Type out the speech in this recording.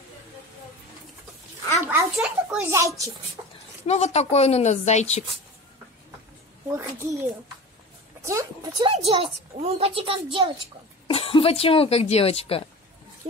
А что такое зайчик? Ну, вот такой он у нас зайчик. Ой, какие. Почему девочка? Он почти как девочка. Почему как девочка?